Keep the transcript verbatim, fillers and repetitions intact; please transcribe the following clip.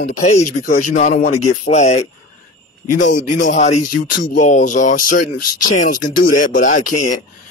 On the page because, you know, I don't want to get flagged. You know, you know how these YouTube laws are. Certain channels can do that, but I can't.